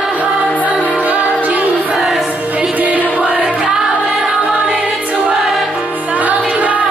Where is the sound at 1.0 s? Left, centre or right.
Right.